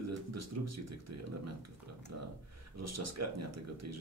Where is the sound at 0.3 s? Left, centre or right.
Right.